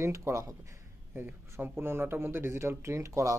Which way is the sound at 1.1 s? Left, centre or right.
Right.